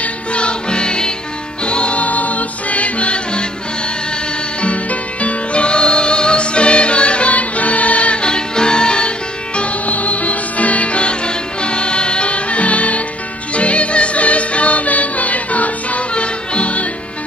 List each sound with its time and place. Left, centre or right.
0.0 s music: left
4.6 s music: left
9.6 s music: left